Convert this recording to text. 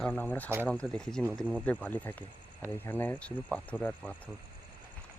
কারণ আমরা সাধারণত দেখেছি নদীর মধ্যে বালি থাকে, আর এখানে শুধু পাথর আর পাথর।